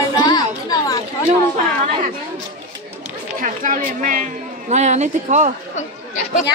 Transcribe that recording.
No yog nej twg khaub?